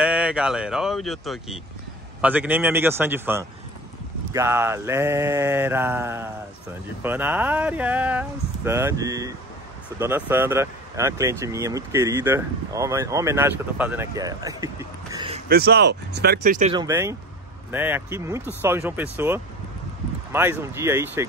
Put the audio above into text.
É, galera, olha onde eu tô aqui. Fazer que nem minha amiga Sandy Fã. Galera, Sandy Fã na área. Sandy, Dona Sandra, é uma cliente minha muito querida. É uma homenagem que eu tô fazendo aqui a ela. Pessoal, espero que vocês estejam bem, né? Aqui muito sol em João Pessoa. Mais um dia aí chegando.